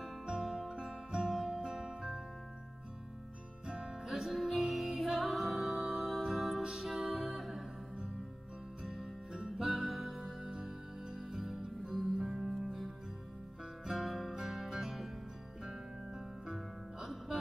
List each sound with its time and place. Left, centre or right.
0.0 s music: centre
3.6 s music: centre
8.8 s music: centre